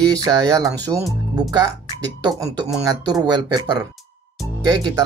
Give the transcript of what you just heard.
Saya langsung buka TikTok untuk mengatur wallpaper. Oke, kita